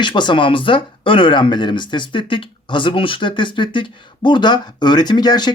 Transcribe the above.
Basamağımızda ön öğrenmelerimizi tespit ettik. Hazır bulunuşlukları tespit ettik. Burada öğretimi gerçek.